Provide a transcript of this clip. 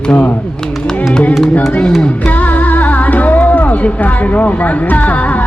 ก็เป็นการ โอ้คือการไปน้องบ้านนี้